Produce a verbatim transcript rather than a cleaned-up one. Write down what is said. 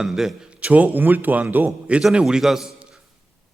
저 우물 또한도 예전에 우리가